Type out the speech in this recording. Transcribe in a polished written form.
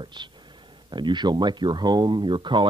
And you shall make your home, your college.